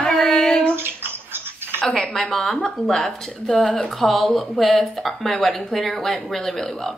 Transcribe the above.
How are you? Okay, my mom left. The call with my wedding planner went really, really well.